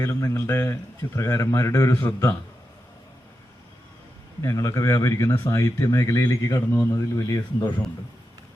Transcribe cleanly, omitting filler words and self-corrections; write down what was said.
നിങ്ങളുടെ ചിത്രകാരന്മാരുടെ ഒരു ശ്രദ്ധ ഞങ്ങളൊക്കെ വ്യാപരിക്കുന്ന സാഹിത്യ മേഖലയിലേക്ക് കടന്നു വന്നതിൽ വലിയ സന്തോഷമുണ്ട്.